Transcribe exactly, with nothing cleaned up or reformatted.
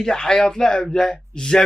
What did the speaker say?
Hayatlı evde.